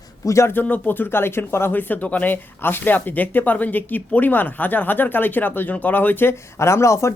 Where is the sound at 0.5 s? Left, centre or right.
Left.